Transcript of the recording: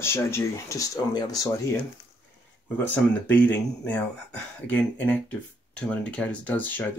I showed you just on the other side here, we've got some in the beading. Now, again, inactive termite indicators, it does show